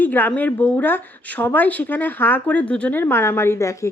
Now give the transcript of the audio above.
গ্রামের বউরা সবাই সেখানে হাঁ করে দুজনের মারামারি দেখে।